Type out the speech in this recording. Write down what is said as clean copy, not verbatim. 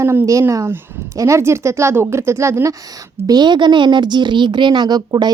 ನಮ್ದೇನು ಎನರ್ಜಿ ಇರ್ತೈತಲ್ಲ, ಅದು ಹೋಗಿರ್ತೈತಲ್ಲ, ಅದನ್ನು ಬೇಗನೆ ಎನರ್ಜಿ ರೀಗೇನ್ ಆಗೋಕೆ ಕೂಡ.